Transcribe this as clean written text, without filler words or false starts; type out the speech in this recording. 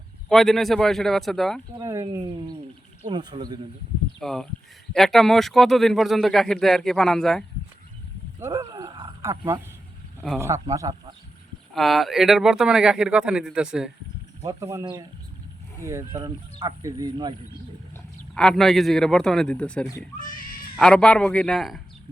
কয়দিন হয়েছে বয়স এটা বাচ্চা দেওয়া? ধরেন 15-16 দিন হলো। ও, একটা মোষ কতদিন পর্যন্ত গাখির দেয় আর কি পানান যায়? ধরেন 8 মাস। ও। 7 মাস, 8 মাস। আর এটার বর্তমানে গাখির কথা নিয়ে দিতেছে? বর্তমানে ধরেন 8 কেজি, 9 কেজি। 8-9 কেজি করে বর্তমানে দিতেছে আর কি। আরো বাড়বো কি না?